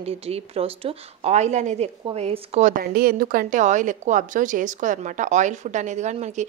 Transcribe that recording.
Deep roast oil అనేది ఎక్కువ వేసుకోవద్దండి, ఎందుకంటే ఆయిల్ ఎక్కువ అబ్జర్వ్ చేసుకోదన్నమాట. ఆయిల్ ఫుడ్ అనేది కానీ మనకి.